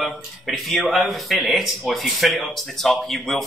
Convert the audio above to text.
But if you overfill it, or if you fill it up to the top, you will